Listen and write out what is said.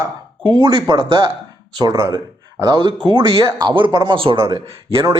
கூலி படத்தை சொல்கிறாரு. அதாவது கூலியை அவர் படமாக சொல்கிறாரு. என்னுடைய